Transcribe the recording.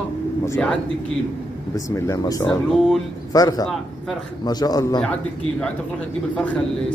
ما شاء الله. بيعدي الكيلو. بسم الله ما شاء الله. الزغلول فرخة. فرخة ما شاء الله. بيعدي الكيلو، يعني انت بتروح تجيب الفرخه اللي.